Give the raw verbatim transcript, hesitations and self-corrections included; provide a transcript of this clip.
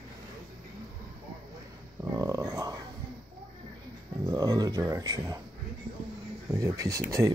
Uh, in the other direction. We get a piece of tape.